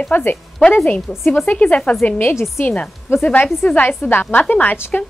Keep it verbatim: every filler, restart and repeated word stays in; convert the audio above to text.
Fazer. Por exemplo, se você quiser fazer medicina, você vai precisar estudar matemática,